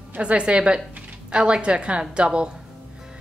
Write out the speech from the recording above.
As I say, but I like to kind of double.